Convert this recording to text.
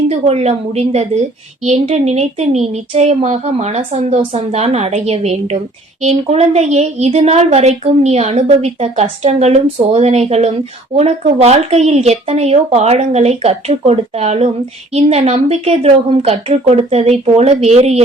கொள்ள முடிந்தது என்று நினைத்து நீ நிச்சயமாக மனசந்தோஷம்தான் அடைய வேண்டும். என் குழந்தையே, இது நாள் வரைக்கும் நீ அனுபவித்த கஷ்டங்களும் சோதனைகளும் உனக்கு வாழ்க்கையில் எத்தனையோ பாடங்களை கற்றுக் கொடுத்தாலும் இந்த நம்பிக்கை துரோகம் கற்றுக் கொடுத்ததை போல வேறு.